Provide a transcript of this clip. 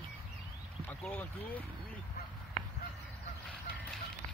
Encore un tour? Oui.